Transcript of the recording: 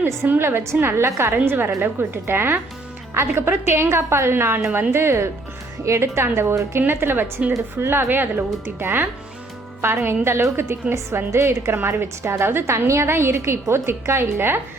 சிம்மில் வச்சு நல்லா கரைஞ்சி வர அளவுக்கு விட்டுட்டேன். அதுக்கப்புறம் தேங்காய் பால் நான் வந்து எடுத்து அந்த ஒரு கிண்ணத்தில் வச்சுருந்தது ஃபுல்லாகவே அதில் ஊற்றிட்டேன். பாருங்கள், இந்த அளவுக்கு திக்னஸ் வந்து இருக்கிற மாதிரி வச்சுட்டேன். அதாவது தண்ணியாக தான் இருக்குது இப்போது, திக்காக இல்லை.